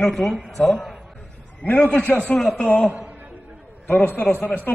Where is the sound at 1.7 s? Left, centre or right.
Left.